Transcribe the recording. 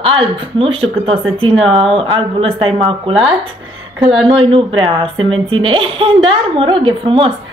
Alb, nu știu cât o să țină albul ăsta imaculat, că la noi nu prea se menține, dar mă rog, e frumos.